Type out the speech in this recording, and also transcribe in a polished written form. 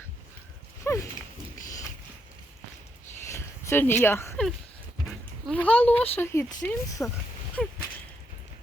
Сьогодні я в галошах і джинсах.